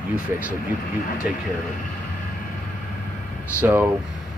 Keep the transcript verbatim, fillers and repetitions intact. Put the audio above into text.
You fix it. You, you take care of it. So.